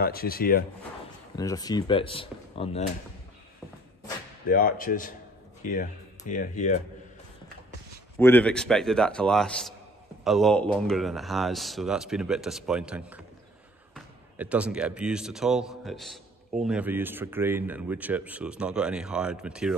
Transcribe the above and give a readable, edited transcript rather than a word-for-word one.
Arches here, and there's a few bits on the arches here, here, here. Would have expected that to last a lot longer than it has, so that's been a bit disappointing. It doesn't get abused at all. It's only ever used for grain and wood chips, so it's not got any hard material.